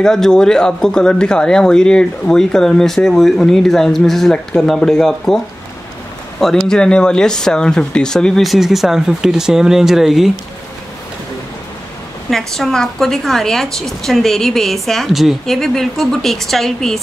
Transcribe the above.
जो आपको कलर दिखा रहे हैं वही रेट, वही कलर में से, वही उन्हीं डिज़ाइन में से सिलेक्ट करना पड़ेगा आपको। और रेंज रहने वाली है 750, सभी पीसीज की 750 सेम रेंज रहेगी। नेक्स्ट हम आपको दिखा रहे हैं चंदेरी बेस है जी। ये भी बिल्कुल boutique style piece.